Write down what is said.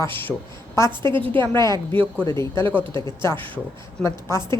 500। 5 থেকে যদি আমরা 1 বিয়োগ করে দিই তাহলে কত থাকে? 400। মানে 5 থেকে।